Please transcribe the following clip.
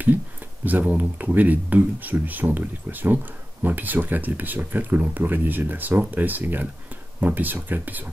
pi. Nous avons donc trouvé les deux solutions de l'équation, moins pi sur 4 et pi sur 4, que l'on peut rédiger de la sorte, S égale moins pi sur 4, pi sur